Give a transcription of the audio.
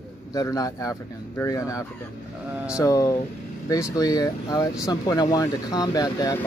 that are not African, very un-African. So basically, at some point I wanted to combat that.